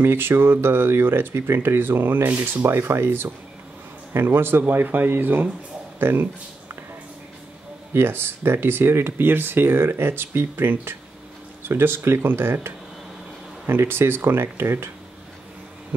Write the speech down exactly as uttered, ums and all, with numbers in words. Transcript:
Make sure the your H P printer is on and its Wi-Fi is on. And once the Wi-Fi is on, then yes, that is here. It appears here, H P print. So just click on that and it says connected.